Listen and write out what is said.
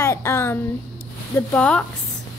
The box.